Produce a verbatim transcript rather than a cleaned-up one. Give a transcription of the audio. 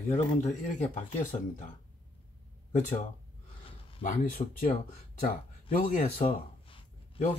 여러분들 이렇게 바뀌었습니다. 그렇죠? 많이 쉽죠? 자, 여기에서.